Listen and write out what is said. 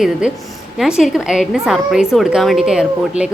ചെയ്തത്. ഞാൻ ശരിക്കും ഏട്ടന് സർപ്രൈസ് കൊടുക്കാൻ വേണ്ടിയിട്ട് എയർപോർട്ടിലേക്ക്.